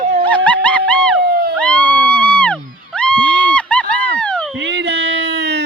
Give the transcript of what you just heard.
สีแด